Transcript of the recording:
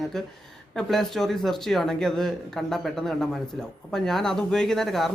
നിങ്ങൾക്ക് പ്ലേ സ്റ്റോറിൽ സെർച്ച് ചെയ്യുകയാണെങ്കിൽ അത് പെട്ടെന്ന് കണ്ടാൽ മനസ്സിലാവും. അപ്പം ഞാൻ അത് ഉപയോഗിക്കുന്നതിന്റെ കാരണം.